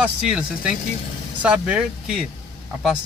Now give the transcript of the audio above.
Pastilha, vocês têm que saber que a pastilha